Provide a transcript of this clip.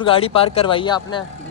गाड़ी पार्क करवाई है आपने।